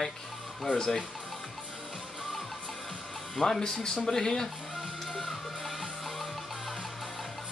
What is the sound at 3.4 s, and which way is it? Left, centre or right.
Speech, centre.